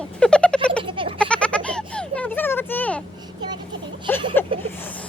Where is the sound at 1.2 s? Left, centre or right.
Centre.